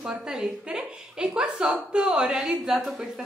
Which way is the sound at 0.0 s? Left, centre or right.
Centre.